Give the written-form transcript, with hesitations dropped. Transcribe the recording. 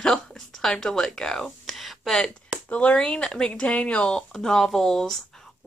Time to let go. But the Lorene McDaniel novels